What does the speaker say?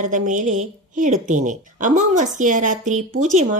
ಮೇಲೆ ಹೇಳುತ್ತೇನೆ. ಅಮಾವಾಸ್ಯೆಯ ರಾತ್ರಿ ಪೂಜೆ.